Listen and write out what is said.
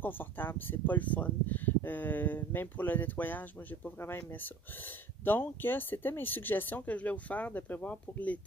Confortable, c'est pas le fun. Même pour le nettoyage, moi, j'ai pas vraiment aimé ça. Donc, c'était mes suggestions que je voulais vous faire de prévoir pour l'été.